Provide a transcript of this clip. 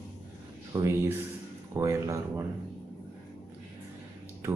So we use OLR1 to.